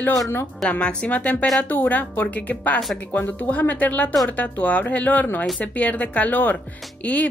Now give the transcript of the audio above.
El horno a la máxima temperatura, porque ¿qué pasa? Que cuando tú vas a meter la torta, tú abres el horno, ahí se pierde calor y